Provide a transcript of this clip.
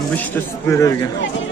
Бышты сүт берер экен.